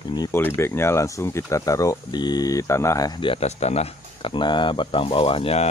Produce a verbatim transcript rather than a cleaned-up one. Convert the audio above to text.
Ini polybagnya langsung kita taruh di tanah ya, di atas tanah, karena batang bawahnya.